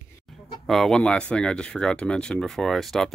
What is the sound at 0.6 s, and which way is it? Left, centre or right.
Speech, centre.